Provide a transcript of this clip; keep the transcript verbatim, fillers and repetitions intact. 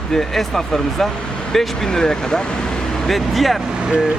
Esnaflarımıza beş bin liraya kadar ve diğer e,